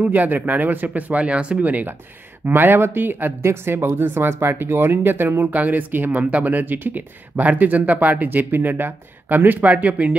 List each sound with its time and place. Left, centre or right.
0.0 s speech: right